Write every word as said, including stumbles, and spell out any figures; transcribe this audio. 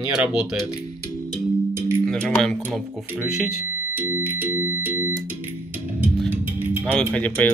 Не работает. Нажимаем кнопку «Включить». На выходе появился.